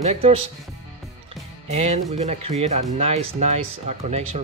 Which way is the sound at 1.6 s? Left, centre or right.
Right.